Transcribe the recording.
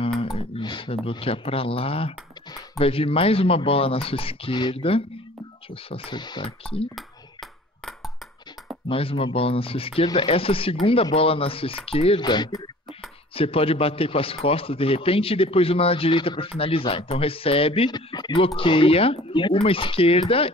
Isso, vai bloquear para lá. Vai vir mais uma bola na sua esquerda. Deixa eu só acertar aqui. Mais uma bola na sua esquerda. Essa segunda bola na sua esquerda, você pode bater com as costas de repente e depois uma na direita para finalizar. Então recebe, bloqueia, uma esquerda.